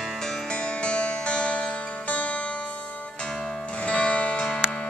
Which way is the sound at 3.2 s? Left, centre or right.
Centre.